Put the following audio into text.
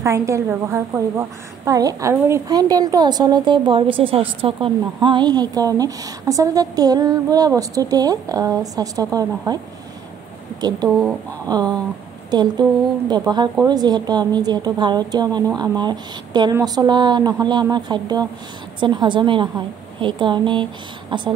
Refine তেল ব্যৱহাৰ কৰিব পাৰে। আৰু ৰিফাইন তেলটো আচলতে বৰ বেছি স্বাস্থ্যকৰ নহয়, সেইকাৰণে আচলতে তেল বোলা বস্তুটোৱে স্বাস্থ্যকৰ নহয়। কিন্তু তেলটো ব্যৱহাৰ কৰোঁ যিহেতু আমি যিহেতু ভাৰতীয় মানুহ, আমাৰ তেল মছলা নহ'লে আমাৰ খাদ্য যেন হজমেই নহয়। সেইকাৰণে আচলতে।